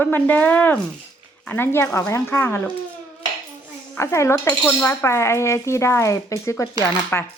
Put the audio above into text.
เหมือนเดิม อันนั้นแยกออกไปข้างๆอะลูก เอาใส่รถไตคุณไว้ไปไอ้ที่ได้ไปซื้อก๋วยเตี๋ยวนะไป